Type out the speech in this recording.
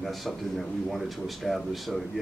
That's something that we wanted to establish. So.